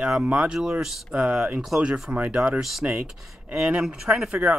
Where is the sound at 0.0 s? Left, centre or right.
Centre.